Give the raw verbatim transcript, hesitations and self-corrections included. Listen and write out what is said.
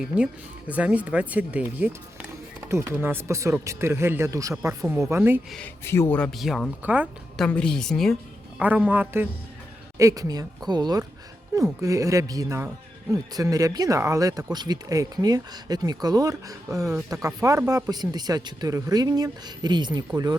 Гривні замість двадцять дев'ять. Тут у нас по сорок чотири гель для душа парфумований, Фіора Б'янка, там різні аромати. Екмі Color, ну, рябіна, ну, це не рябіна, але також від Екмі, Екмі Color, е, така фарба по сімдесят чотири гривні, різні кольори.